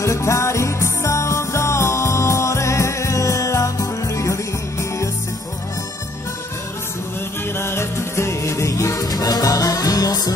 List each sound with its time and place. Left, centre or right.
0.0 s music: left
7.5 s music: left
9.0 s music: left